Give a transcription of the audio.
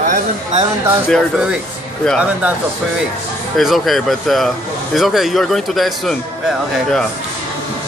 I haven't danced for 3 weeks. Yeah. I haven't danced for 3 weeks. It's okay, but it's okay. You are going to dance soon. Yeah, okay. Yeah.